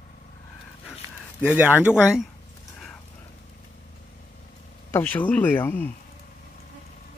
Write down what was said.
Dễ dàng chút ấy. Tao sướng liền.